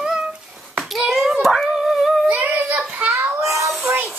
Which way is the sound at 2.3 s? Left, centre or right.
Right.